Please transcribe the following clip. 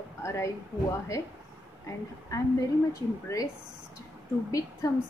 Arrive हुआ है and I am very much impressed. To big thumbs.